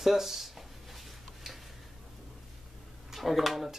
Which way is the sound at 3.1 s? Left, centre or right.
Centre.